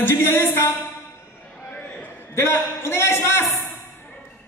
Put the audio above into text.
準備大丈夫ですか？ではお願いします。